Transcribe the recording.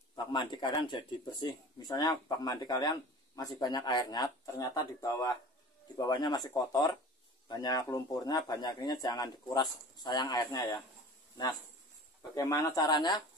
bak mandi kalian jadi bersih. Misalnya bak mandi kalian masih banyak airnya, ternyata di bawahnya masih kotor, banyak lumpurnya, banyak ininya, jangan dikuras, sayang airnya ya. Nah, bagaimana caranya?